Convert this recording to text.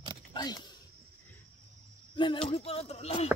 Ay, me fui por otro lado.